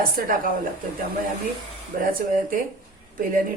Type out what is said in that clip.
जास्त टाकावं लागतं, त्यामुळे आम्ही बऱ्याच वेळा ते पेल्याने.